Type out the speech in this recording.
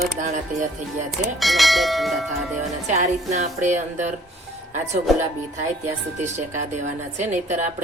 દાણા તૈયાર થઈ ગયા છે અને આપણે ઠંડા થવા દેવાના છે. આ રીતના આપણે અંદર આછો ગુલાબી થાય ત્યાં સુધી શેકા દેવાના છે, નહીતર આપણે.